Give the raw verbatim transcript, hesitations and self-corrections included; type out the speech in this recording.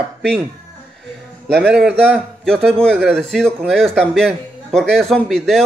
Chapín. La mera verdad, yo estoy muy agradecido con ellos también, porque ellos son videos.